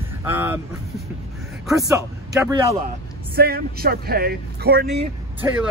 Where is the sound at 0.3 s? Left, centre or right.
Centre.